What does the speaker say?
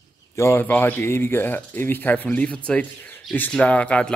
Ja, war halt die ewige Ewigkeit von Lieferzeit. Ist klar, gerade.